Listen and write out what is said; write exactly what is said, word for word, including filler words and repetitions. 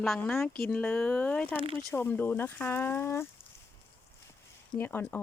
ลังน่ากินเลย ท่านผู้ชมดูนะคะ เนี่ยอ่อนๆ